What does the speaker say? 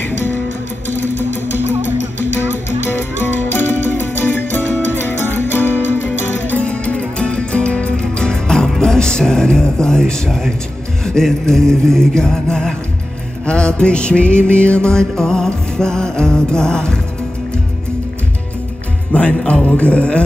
Am Wasser der Weisheit in ewiger Nacht hab ich Mimir mein Opfer erbracht. Mein Auge.